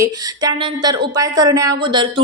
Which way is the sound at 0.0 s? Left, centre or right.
Centre.